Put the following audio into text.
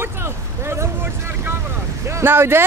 Nou,